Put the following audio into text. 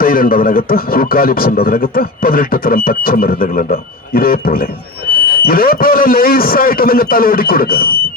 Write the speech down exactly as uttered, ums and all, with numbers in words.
തൈലുണ്ട് അതിനകത്ത്, യൂക്കാലിപ്സ് ഉണ്ട് അതിനകത്ത്, പതിനെട്ട് തരം പച്ചമരുന്നുകളുണ്ട്. ഇതേപോലെ ഇതേപോലെ നൈസായിട്ട് നിങ്ങൾ തലോടിക്കൊടുക്കുക.